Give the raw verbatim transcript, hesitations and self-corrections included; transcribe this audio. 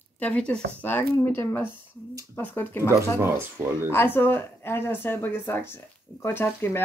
Darf ich das sagen mit dem, was, was Gott gemacht hat? Du darfst jetzt mal was vorlesen. Also, er hat ja selber gesagt, Gott hat gemerkt,